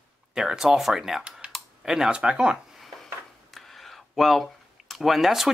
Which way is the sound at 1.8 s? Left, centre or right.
Centre.